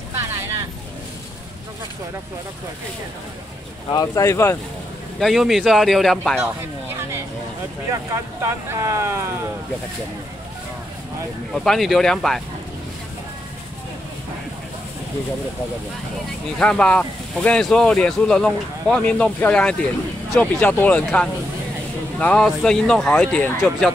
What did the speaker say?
好，再一份，杨友米这要留200哦。比较简单啊。我帮你留200。你看吧，我跟你说，我脸书的弄画面弄漂亮一点，就比较多人看；然后声音弄好一点，就比较。